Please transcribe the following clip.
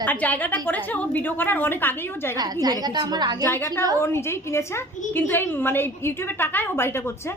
আর জায়গাটা করেছে ও ভিডিও করার অনেক আগেই ও জায়গাটা কিনে রেখেছিল। জায়গাটা আমার আগেই ছিল। জায়গাটা ও নিজেই কিনেছে, কিন্তু এই মানে ইউটিউবের টাকায় ও বাড়িটা করছে।